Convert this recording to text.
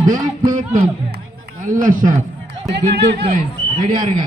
Big placement, நல்ல shot. பிந்து friends ரெடியா இருங்க.